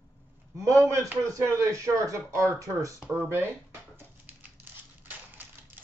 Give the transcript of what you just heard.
Moments for the San Jose Sharks of Arturs Irbe.